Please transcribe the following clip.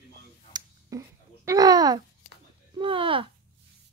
Ah. Ah.